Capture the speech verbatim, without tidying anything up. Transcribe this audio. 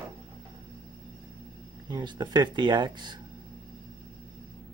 Here's the fifty X.